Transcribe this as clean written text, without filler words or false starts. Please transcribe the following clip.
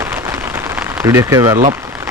ഇവിടെയൊക്കെ വെള്ളം.